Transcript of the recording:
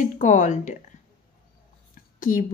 It called? Keyboard.